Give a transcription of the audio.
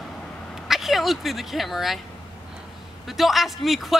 I can't look through the camera, right? But don't ask me questions.